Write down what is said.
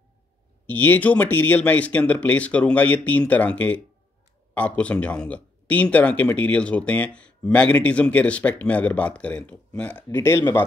ये जो मटेरियल मैं इसके अंदर प्लेस करूंगा, ये तीन तरह के आपको समझाऊंगा। तीन तरह के मटेरियल्स होते हैं मैग्नेटिज्म के रिस्पेक्ट में अगर बात करें तो, मैं डिटेल में बात।